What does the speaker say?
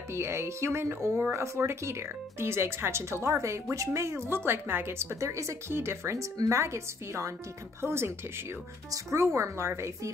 Be a human or a Florida key deer. These eggs hatch into larvae, which may look like maggots, but there is a key difference. Maggots feed on decomposing tissue. Screwworm larvae feed